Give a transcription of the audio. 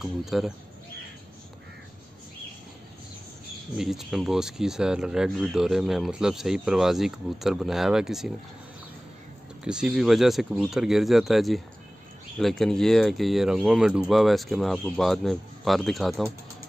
कबूतर है, बीच में बोस्की सा रेड भी डोरे में है, मतलब सही परवाज़ी कबूतर बनाया हुआ है किसी ने। तो किसी भी वजह से कबूतर गिर जाता है जी, लेकिन ये है कि ये रंगों में डूबा हुआ है। इसके मैं आपको बाद में पर दिखाता हूँ।